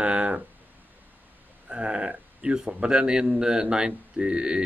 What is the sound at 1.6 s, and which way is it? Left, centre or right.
Speech, right.